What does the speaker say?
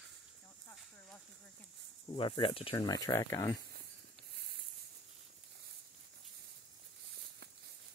Don't talk to her while she's working. Ooh, I forgot to turn my track on.